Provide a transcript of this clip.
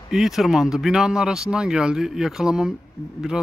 İyi tırmandı. Binanın arasından geldi. Yakalamam biraz.